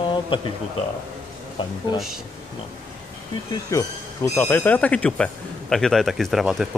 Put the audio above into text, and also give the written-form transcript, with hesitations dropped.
Taky žlutá. Paní Už. No. Ťu, ťu, ťu. Žlutá, tady ta je taky ťupe. Takže ta je taky zdravá, to je v